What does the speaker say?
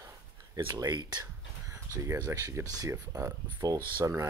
It's late, so you guys actually get to see a full sunrise.